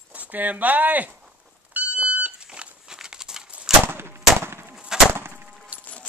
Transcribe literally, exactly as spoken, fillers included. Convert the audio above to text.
Stand by.